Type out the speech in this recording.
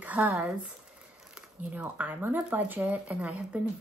Because, you know, I'm on a budget and I have been